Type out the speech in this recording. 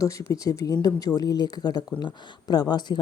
സന്തോഷിപ്പിച്ച് വീണ്ടും ജോലിയിലേക്ക് കടക്കുന്ന പ്രവാസികൾ.